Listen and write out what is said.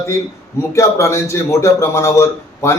मुक्या प्राण्यांचे मोठ्या प्रमाणावर पाण्या.